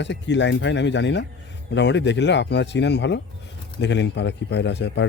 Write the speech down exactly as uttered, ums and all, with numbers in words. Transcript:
আছে, কী line fine আমি জানি না, মোটামুটি দেখলে আপনারা চিনেন ভালো, দেখে নিন পায়রা কী পায়রা আছে। পায়রা।